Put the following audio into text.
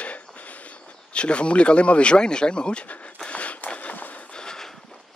Het zullen vermoedelijk alleen maar weer zwijnen zijn, maar goed.